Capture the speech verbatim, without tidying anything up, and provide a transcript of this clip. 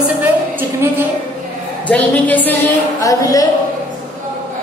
थे? चिकने थे। जल में कैसे हैं? अविलेय।